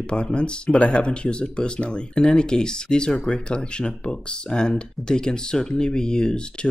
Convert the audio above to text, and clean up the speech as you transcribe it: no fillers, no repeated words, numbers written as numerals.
departments, but I haven't used it personally. In any case, these are a great collection of books, and they can certainly be used to